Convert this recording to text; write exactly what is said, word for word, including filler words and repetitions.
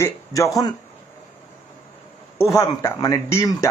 যে যখন ওভামটা মানে ডিমটা।